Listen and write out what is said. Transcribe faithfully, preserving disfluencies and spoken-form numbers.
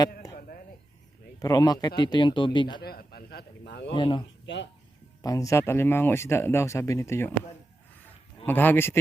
Pero umakyat dito yung tubig. Ayan o. Pansat, alimango, isda daw sabi ni Tiyo. Maghagis si Tiyo.